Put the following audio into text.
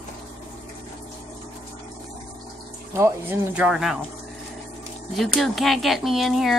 Oh, he's in the jar now. Zuku can't get me in here.